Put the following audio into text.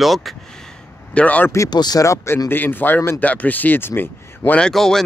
Look, there are people set up in the environment that precedes me. When I go in,